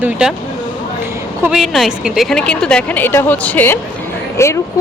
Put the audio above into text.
দুইটা খুবই নাইস কিন্তু। এখানে কিন্তু দেখেন এটা হচ্ছে এরকম।